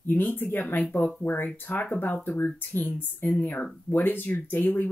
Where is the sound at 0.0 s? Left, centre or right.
Left.